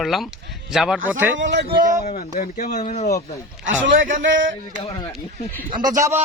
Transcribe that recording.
করলাম যাবার পথে। আসলে এখানে আমরা যাবার।